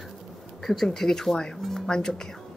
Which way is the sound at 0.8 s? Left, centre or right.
Centre.